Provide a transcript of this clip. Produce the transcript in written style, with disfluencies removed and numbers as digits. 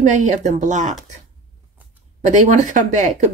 May have them blocked, but they want to come back. Could